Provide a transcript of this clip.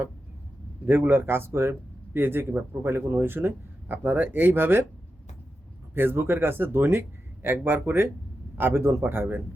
Regular কাজ করে পেজে কিংবা প্রোফাইলে কোনো ইস্যু নেই, আপনারা এইভাবে ফেসবুকের কাছে দৈনিক একবার করে আবেদন পাঠাবেন।